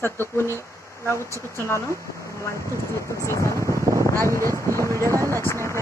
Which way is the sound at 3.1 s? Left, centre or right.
Left.